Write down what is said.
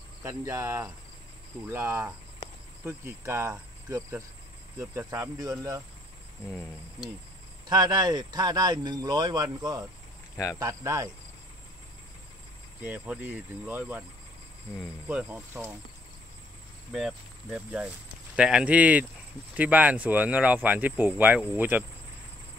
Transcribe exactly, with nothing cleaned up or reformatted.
กันยา ตุลาพฤศจิกาเกือบจะเกือบจะสามเดือนแล้ว อืม นี่ ถ้าได้ถ้าได้หนึ่งร้อยวันก็ ครับ ตัดได้ แก่พอดีหนึ่งร้อยวัน อืม กล้วยหอมทอง แบบแบบใหญ่ แต่อันที่ที่บ้านสวนเราฝันที่ปลูกไว้โอ้จะ